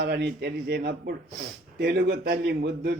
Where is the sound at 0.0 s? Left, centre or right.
Right.